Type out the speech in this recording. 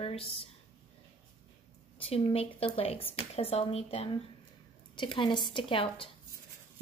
To make the legs because I'll need them to kind of stick out.